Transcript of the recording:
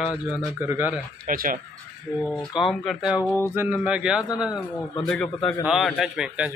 जो है ना करगर है। अच्छा। वो काम करता है। वो उस दिन मैं गया था ना वो बंदे का पता करने। हाँ, टच में।